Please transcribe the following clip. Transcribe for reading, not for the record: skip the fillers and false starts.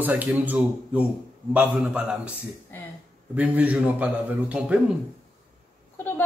Sa ke m di w, yo, m pa vle w nan pale a misye. Epi m vin jwenn w ap pale avè l, ou twonpe m. Kote w.